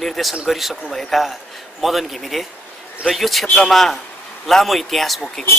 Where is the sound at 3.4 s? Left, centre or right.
Left.